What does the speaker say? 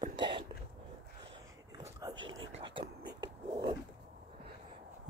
And then it was actually like a mid-warm.